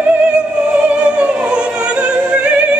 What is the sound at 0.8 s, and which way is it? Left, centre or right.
Opera, right.